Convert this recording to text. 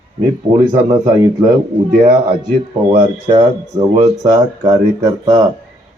मी पोलिसांना सांगितलं, उद्या अजित पवारच्या जवळचा कार्यकर्ता.